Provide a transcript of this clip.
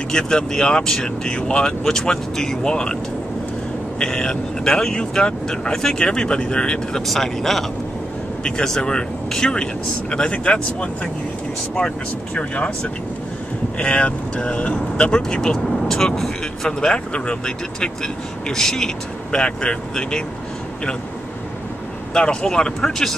Give them the option, do you want, which one do you want? And now you've got, I think everybody there ended up signing up because they were curious. And I think that's one thing you sparked was some curiosity. And a number of people took from the back of the room, they did take your sheet back there. They made, not a whole lot of purchases.